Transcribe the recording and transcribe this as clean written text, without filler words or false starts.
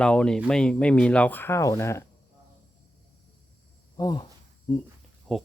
เรานี่ไม่มีเล้าข้าวนะฮะ โอ้ หก